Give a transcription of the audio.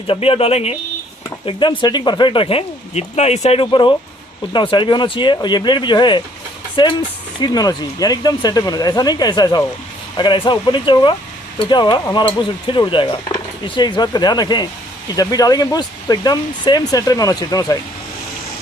जब भी आप डालेंगे तो एकदम सेटिंग परफेक्ट रखें, जितना इस साइड ऊपर हो उतना उस साइड भी होना चाहिए, और ये ब्लेड भी जो है सेम सीध में होना चाहिए, यानी एकदम सेंटर में होना चाहिए। ऐसा नहीं कि ऐसा ऐसा हो, अगर ऐसा ऊपर नीचे होगा तो क्या होगा, हमारा बुश फिर उड़ जाएगा। इसलिए इस बात का ध्यान रखें कि जब भी डालेंगे बुश तो एकदम सेम सेंटर में होना चाहिए दोनों साइड।